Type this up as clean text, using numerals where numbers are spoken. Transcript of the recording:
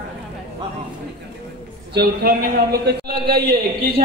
चौथा में हम लोग के लगाइए कि।